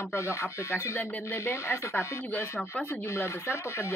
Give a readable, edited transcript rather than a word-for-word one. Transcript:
Program aplikasi dan DBMS, tetapi juga harus melakukan sejumlah besar pekerjaan.